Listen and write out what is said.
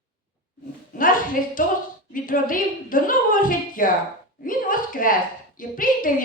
Наш Христос відродив до нового життя. Він воскрес і прийде.